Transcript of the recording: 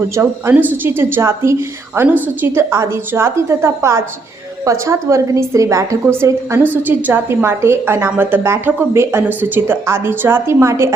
14 અનુસૂચિત જાતિ, અનુસૂચિત આદિજાતિ તથા 5 પછાત વર્ગની સ્ત્રી બેઠકો સહિત અનુસૂચિત જાતિ માટે અનામત બેઠકો 2, અનુસૂચિત આદિજાતિ માટે.